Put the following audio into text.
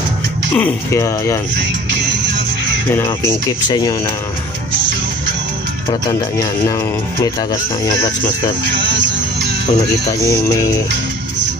Kaya yan ang aking tip sa inyo na palatanda niyan ng may tagas na inyong clutch master. Pag nakita niyo may